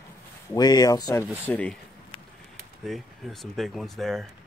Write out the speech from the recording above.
Way outside of the city. See, there's some big ones there.